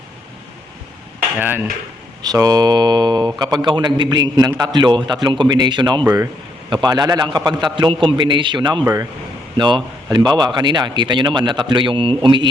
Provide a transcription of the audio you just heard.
Yan. So, kapag ka ho nagbi-blink ng tatlong combination number, no, paalala lang, kapag tatlong combination number, no, halimbawa, kanina, kita nyo naman na tatlo yung.